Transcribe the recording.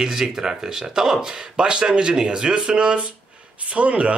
Gelecektir arkadaşlar. Tamam. Başlangıcını yazıyorsunuz. Sonra